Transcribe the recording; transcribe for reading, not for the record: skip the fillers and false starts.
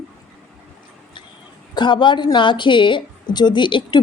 খাবার না খেয়ে যদি একটু।